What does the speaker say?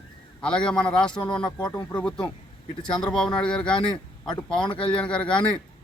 అలాగే మన రాష్ట్రంలో ఉన్న కూటమి ప్రభుత్వం, ఇటు చంద్రబాబు నాయుడు గారు కానీ అటు పవన్ కళ్యాణ్ గారు కానీ.